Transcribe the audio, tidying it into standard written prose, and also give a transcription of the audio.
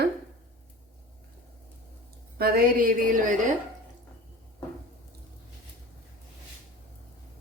അതേ രീതിയിൽ വരും.